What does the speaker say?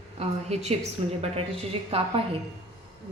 हे चिप्स म्हणजे बटाट्याचे जे काप आहेत.